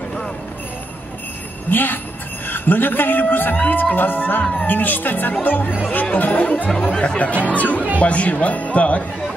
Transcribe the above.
Нет, но иногда я люблю закрыть глаза и мечтать о том, что будет, когда придет. Спасибо. Так.